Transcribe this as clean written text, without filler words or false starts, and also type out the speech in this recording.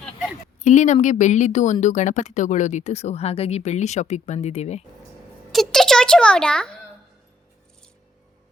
ಇಲ್ಲಿ ನಮಗೆ ಬೆಳ್ಳಿದ್ದು ಒಂದು ಗಣಪತಿ ತಗೊಳ್ಳೋದಿತ್ತು. ಸೊ ಹಾಗಾಗಿ ಬೆಳ್ಳಿ ಶಾಪಿಗೆ ಬಂದಿದ್ದೇವೆ. ಚಿತ್ತು ಚೋಚು.